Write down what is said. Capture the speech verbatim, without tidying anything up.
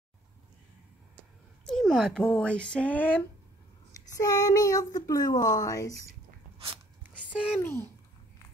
You're my boy, Sam. Sammy of the blue eyes. Sammy.